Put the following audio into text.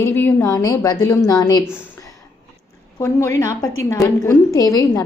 கேள்வியும் நானே, பதிலும் நானே. பொன்மொழி 44. உன் தேவை.